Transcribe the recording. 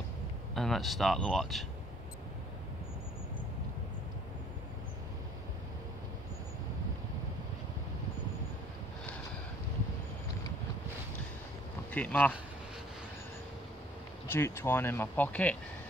And let's start the watch. I'll keep my jute twine in my pocket.